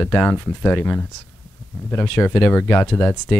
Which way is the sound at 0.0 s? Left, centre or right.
Left.